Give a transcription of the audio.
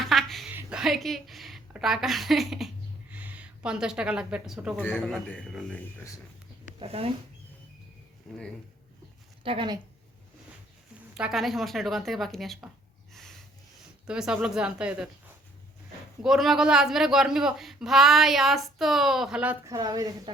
কয় কি টাকা নেই, 50 টাকা লাগবে একটা ছোটো গরমা গলা। जेब में देख लो, नहीं पैसे। টাকা নেই? नहीं। টাকা নেই, টাকা নেই, সমস্যা নেই, দোকান থেকে বাকি নিয়ে আসবা। তুমি সব লোক জানতো এদের। গরমা গলা আজ মেরে গরমি ভাই, আজ তো হালাত খারাপ। এই দেখেন।